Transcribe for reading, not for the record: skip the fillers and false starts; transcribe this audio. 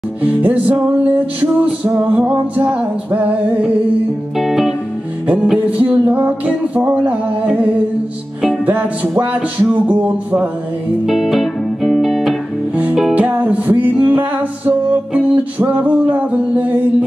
It's only true sometimes, babe. And if you're looking for lies, that's what you gon' find. Gotta free my soul from the trouble of it lately.